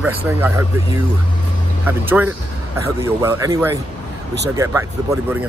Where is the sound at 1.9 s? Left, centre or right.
Centre.